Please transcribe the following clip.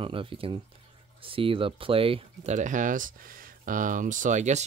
Don't know if you can see the play that it has. So I guess